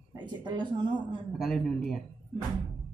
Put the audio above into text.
Lek cek teles ngono. Bakal undi ya. Heeh.